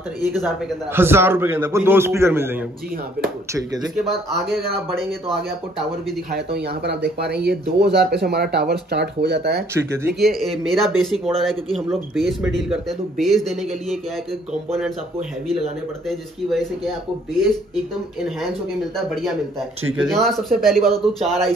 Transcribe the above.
1000 रुपए के अंदर 1000 रुपए के अंदर आपको 2 स्पीकर मिल जाएंगे। जी हाँ बिल्कुल। ठीक है जी। इसके बाद आगे अगर आप बढ़ेंगे तो आगे आपको टावर भी दिखाता हूँ। यहाँ पर आप देख पा रहे हैं ये 2000 रुपए से हमारा टावर स्टार्ट हो जाता है। ठीक है जी। देखिए मेरा बेसिक मॉडल है, क्योंकि हम लोग बेस में डील करते हैं तो बेस देने के लिए क्या है कि कंपोनेंट्स आपको हैवी लगाने पड़ते हैं, जिसकी वजह से क्या है आपको बेस एकदम एनहेंस होकर मिलता है, बढ़िया मिलता है। ठीक है। यहाँ सबसे पहली बात तो 4 आई।